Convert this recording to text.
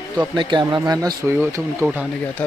तो अपने कैमरामैन ना सोए हुए थे, उनको उठाने गया था।